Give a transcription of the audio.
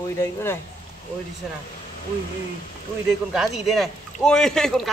Ui đây nữa này. Ui đi xem nào. Ui, ui, ui đây con cá gì đây này. Ui con cá.